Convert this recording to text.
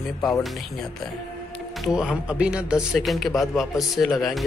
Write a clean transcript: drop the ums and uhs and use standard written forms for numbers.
में पावर नहीं आता है। तो हम अभी ना 10 सेकंड के बाद वापस से लगाएंगे।